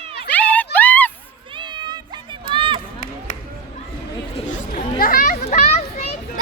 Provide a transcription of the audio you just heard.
Seyit bas! Seyit hadi bas! Daha hızlı, daha hızlı.